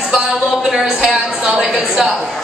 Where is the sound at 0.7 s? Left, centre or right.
Centre.